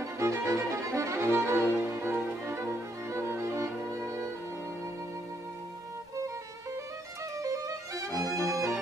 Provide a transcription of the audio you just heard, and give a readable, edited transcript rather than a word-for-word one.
(no speech)